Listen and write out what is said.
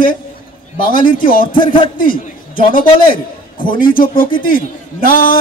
বাঙালির কি অর্থের ঘাটতি, জনবলের, খনিজ প্রকৃতির? না।